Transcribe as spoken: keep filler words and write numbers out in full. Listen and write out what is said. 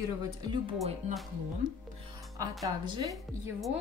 Любой наклон, а также его.